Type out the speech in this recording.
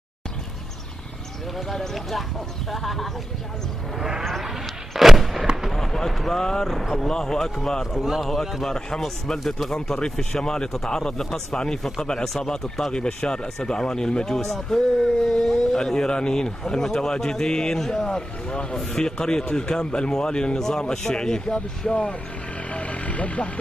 الله أكبر، الله أكبر، الله أكبر. حمص بلدة الغنطة الريف الشمالي تتعرض لقصف عنيف من قبل عصابات الطاغي بشار الأسد وعواني المجوس الإيرانيين المتواجدين في قرية الكامب الموالي للنظام الشيعي. يا بشار.